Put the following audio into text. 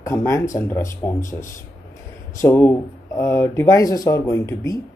commands and responses. So devices are going to be